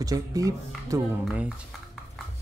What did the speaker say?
Pip tu mech.